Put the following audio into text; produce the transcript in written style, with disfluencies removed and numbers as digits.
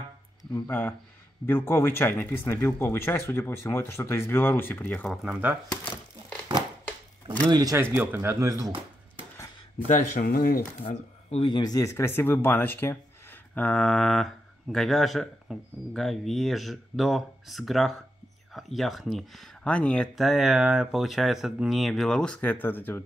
Белковый чай. Написано белковый чай. Судя по всему, это что-то из Беларуси приехало к нам, да? Ну или чай с белками, одно из двух. Дальше мы увидим здесь красивые баночки. Говяждо с грах яхни. А нет, это получается не белорусская, это вот.